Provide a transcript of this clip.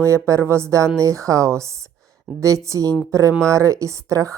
Первозданний хаос, де тінь, примари і страхи.